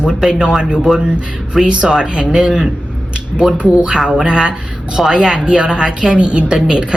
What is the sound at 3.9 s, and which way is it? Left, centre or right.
Speech, centre.